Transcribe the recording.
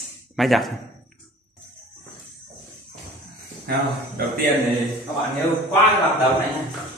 Máy giặt. Đầu tiên thì các bạn nhớ qua cái bạc đống này nha.